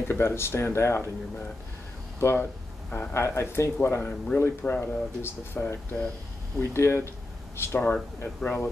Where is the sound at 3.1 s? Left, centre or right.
Left.